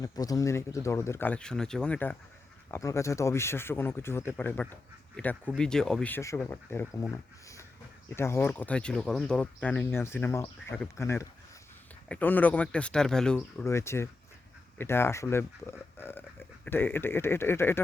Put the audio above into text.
প্রথম দিনে কিন্তু দরদের কালেকশন হয়েছে এবং এটা আপনার কাছে হয়তো অবিশ্বাস্য কোনো কিছু হতে পারে, বাট এটা খুবই যে অবিশ্বাস্য ব্যাপারটা এরকমও নয়। এটা হওয়ার কথাই ছিল, কারণ দরদ pan Indian cinema, Shakib খানের একটা অন্যরকম একটা স্টার ভ্যালু রয়েছে। এটা আসলে এটা এটা এটা এটা এটা এটা।